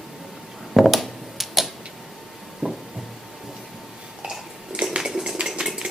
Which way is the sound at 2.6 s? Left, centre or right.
Right.